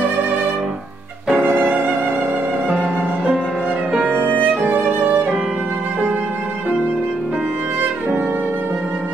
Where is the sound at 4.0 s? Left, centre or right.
Right.